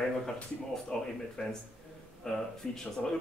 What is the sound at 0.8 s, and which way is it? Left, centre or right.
Speech, centre.